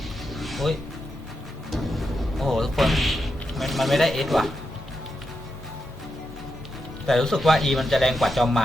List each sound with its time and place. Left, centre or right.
0.3 s music: centre
7.1 s a man's voice: centre